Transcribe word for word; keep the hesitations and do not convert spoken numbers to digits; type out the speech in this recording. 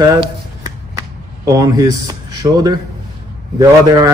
Pad on his shoulder. The other arm.